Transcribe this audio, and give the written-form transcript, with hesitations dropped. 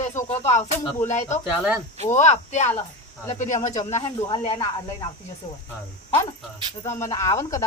છોકરો તો આવશે, હું બોલાય તો. હપ્તે આલે ને? ઓ, હપ્તે આલે. એટલે પેલી અમે જમના હે ને ડોહા લઈને આવતી જશે હોય. સારું. હો ને? હા. તો તમે મને આવે ને કદાચ.